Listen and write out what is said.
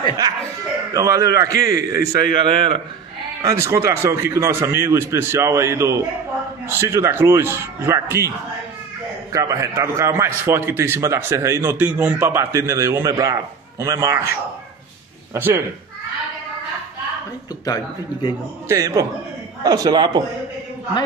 Então valeu, Joaquim. É isso aí, galera. Uma descontração aqui com o nosso amigo especial aí do Sítio da Cruz, Joaquim. Caba retado, o cara mais forte que tem em cima da serra aí. Não tem homem pra bater nele aí. O homem é brabo, o homem é macho. Assim? Mas tu tá, não tem ninguém não. Tem, pô. Ah, sei lá, pô.